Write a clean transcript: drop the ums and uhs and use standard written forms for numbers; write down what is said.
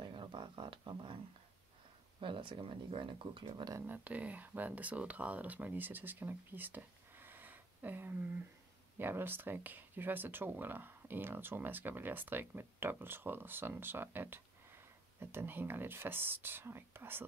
Strikker du bare ret og vrang. Og ellers så kan man lige gå ind og google, hvordan det ser ud drejet, ellers må jeg lige se til, så skal jeg nok vise det. Jeg vil strikke de første to, eller en eller to masker vil jeg strikke med dobbelttråd, sådan så at den hænger lidt fast, og ikke bare sidder.